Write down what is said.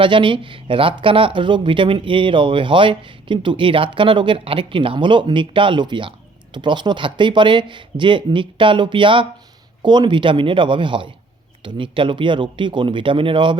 জানি রাতকানা রোগ ভিটামিন এ এর অভাবে হয়, কিন্তু এই রাতকানা রোগের আরেকটি নাম হলো নিকটালোপিয়া। তো প্রশ্ন থাকতেই পারে যে নিকটালোপিয়া কোন ভিটামিনের অভাবে হয়? তো নিকটালোপিয়া রোগটি কোন ভিটামিনের অভাবে?